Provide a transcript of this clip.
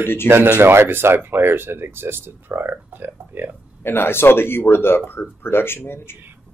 Did you? No. Ivyside Players had existed prior to, yeah. And I saw that you were the production manager.